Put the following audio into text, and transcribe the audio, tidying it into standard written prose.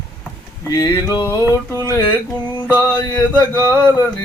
ఏ లోటు లేకుండా ఎదగాలని.